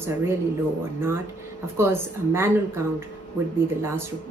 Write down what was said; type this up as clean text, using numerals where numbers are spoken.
are really low or not. Of course, a manual count would be the last